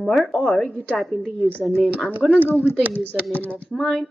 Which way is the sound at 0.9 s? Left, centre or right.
Centre.